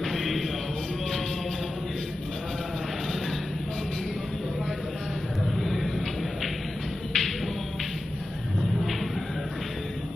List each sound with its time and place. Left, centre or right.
0.0 s music: centre
5.6 s a sound: centre
7.1 s music: centre